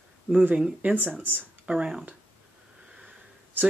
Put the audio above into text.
moving incense around. So